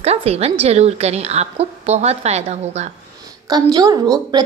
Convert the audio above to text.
का सेवन जरूर करें, आपको बहुत फ़ायदा होगा। कमज़ोर रोग।